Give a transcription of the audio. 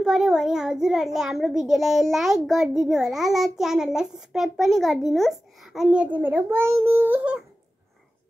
पर्यो भने हजुरहरूले हाम्रो भिडियोलाई लाइक गरिदिनु होला र च्यानललाई सब्सक्राइब पनि गरिदिनुहोस्। अनि यो चाहिँ मेरो बहिनी।